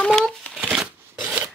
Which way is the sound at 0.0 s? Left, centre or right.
Centre.